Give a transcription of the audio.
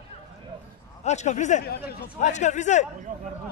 Ачка, влизай! Ачка, влизай!